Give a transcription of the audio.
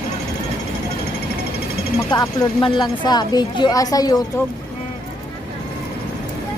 Maka-upload man lang sa video, sa YouTube.